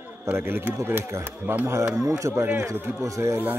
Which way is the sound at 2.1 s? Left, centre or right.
Right.